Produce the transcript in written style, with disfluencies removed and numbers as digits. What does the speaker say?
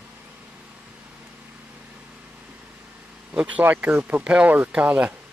Looks like her propeller kind of